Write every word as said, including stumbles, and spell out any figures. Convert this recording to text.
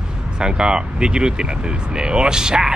参加できるってなってですね、おっしゃ。